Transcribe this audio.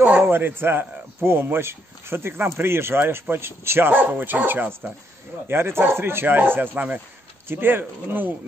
Говорится, помощь, что ты к нам приезжаешь часто, очень часто. И, говорится, встречаешься с нами. Тебе, ну,